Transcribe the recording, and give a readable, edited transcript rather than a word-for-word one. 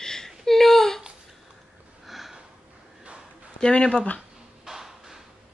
No. Ya viene papá.